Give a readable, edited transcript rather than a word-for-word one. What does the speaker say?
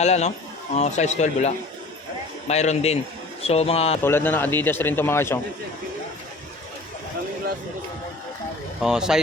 Wala, no? Oh, size 12 wala. Mayroon din. So mga tulad na ng Adidas rin to mga guys. Oh, size.